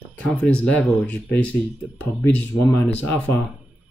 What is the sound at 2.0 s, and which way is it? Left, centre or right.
Speech, left.